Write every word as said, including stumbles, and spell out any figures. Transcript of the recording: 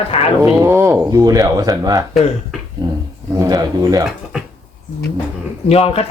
าถาหลวงพี่ โอ้ อยู่แล้วว่าสันว่า เออ อืมอยู่แล้วอยู่แล้ว ยองคา